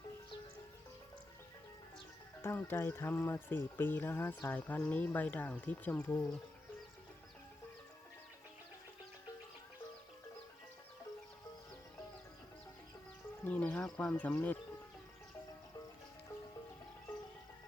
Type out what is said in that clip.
ตั้งใจทำมา4 ปีแล้วฮะสายพันธุ์นี้ใบด่างทิพย์ชมพู นี่นะฮะความสำเร็จ